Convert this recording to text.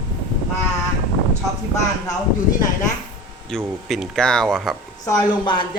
มาช็อปที่บ้านเขาอยู่ที่ไหนนะ อยู่ปิ่นเกล้าอะครับ ซอยโรงพยาบาล